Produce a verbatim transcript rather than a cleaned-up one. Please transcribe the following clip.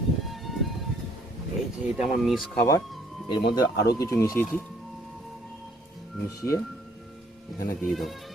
এই যে এটা আমার মিক্স খাবার, এর মধ্যে আরও কিছু মিশিয়েছি, মিশিয়ে এখানে দিয়ে দেবো।